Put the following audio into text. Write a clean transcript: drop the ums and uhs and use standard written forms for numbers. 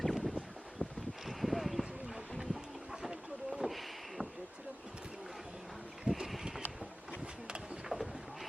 지금 여기 셀프로 레트로피트.